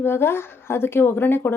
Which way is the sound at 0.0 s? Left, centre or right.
Left.